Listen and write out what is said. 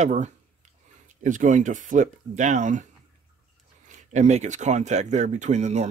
Lever is going to flip down and make its contact there between the